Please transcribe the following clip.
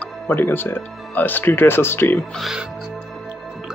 What you can say, a street racer's dream.